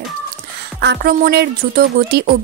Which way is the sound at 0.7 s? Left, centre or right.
Right.